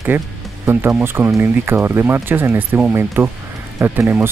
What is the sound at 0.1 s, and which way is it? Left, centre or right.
Speech, right.